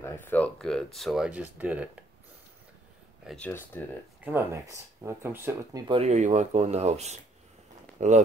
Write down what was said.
I felt good, so I just did it. I just did it. Come on, Max. You want to come sit with me, buddy, or you want to go in the house? I love